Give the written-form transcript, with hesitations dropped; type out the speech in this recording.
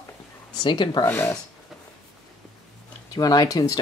Sync in progress. Do you want iTunes to